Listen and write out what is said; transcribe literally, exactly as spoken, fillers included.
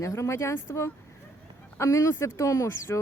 Громадянство. А мінуси в тому, що